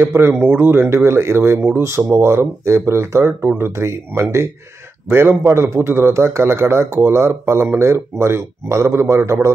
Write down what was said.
April 3, 2023 సోమవారం, April 3, 23 Monday. వేలం పాటలు పూర్తి తర్వాత కలకడ, కోలార్, పలమనేర్ మరియు మదనపల్లి మరియు టమాటా.